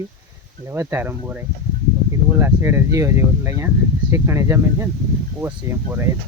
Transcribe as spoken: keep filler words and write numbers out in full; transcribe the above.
એટલે વધારે અંબોરાય. તો કીધું ઓલા છેડે જીવો જેવો, એટલે અહીંયા શીકણી જમીન છે ને ઓછી અંબોરાય.